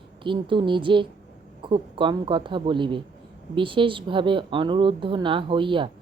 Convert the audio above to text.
কিন্তু নিজে খুব কম কথা বলিবে, বিশেষভাবে অনুরুদ্ধ না হইয়া।